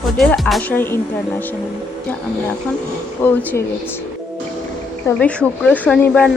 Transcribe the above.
Hotel আশা international আমরা এখন পৌঁছে গেছি। তবে শুক্র শনিবার।